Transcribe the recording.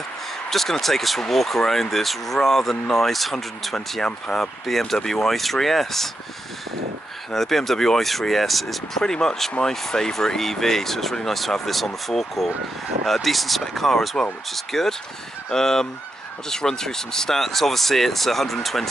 Just going to take us for a walk around this rather nice 120 amp hour BMW i3S. Now the BMW i3S is pretty much my favourite EV, so it's really nice to have this on the forecourt. Decent spec car as well, which is good. I'll just run through some stats. Obviously it's 120